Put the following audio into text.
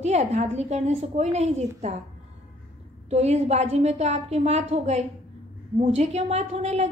है, धांधली करने से कोई नहीं जीतता। तो इस बाजी में तो आपकी मात हो गई, मुझे क्यों मात होने लगी?